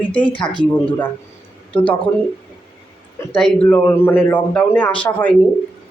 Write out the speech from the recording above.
পুরীতেই থাকি বন্ধুরা। তো তখন তাই মানে লকডাউনে আসা হয়নি।